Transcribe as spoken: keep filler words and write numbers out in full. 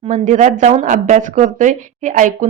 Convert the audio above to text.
मंदिरात जाऊन अभ्यास करतोय हे ऐकून.